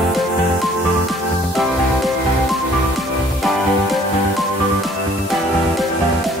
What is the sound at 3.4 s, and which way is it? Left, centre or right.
Music, centre.